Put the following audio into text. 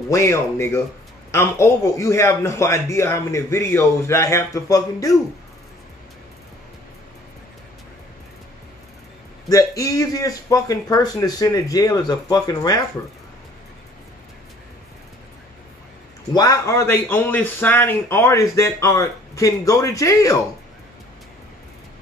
Overwhelmed, nigga. I'm over. You have no idea how many videos that I have to fucking do. The easiest fucking person to send to jail is a fucking rapper. Why are they only signing artists that can go to jail?